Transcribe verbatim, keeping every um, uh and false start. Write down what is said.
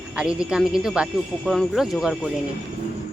আর এদিকে আমি কিন্তু বাকি উপকরণগুলো জোগাড় করে নিই।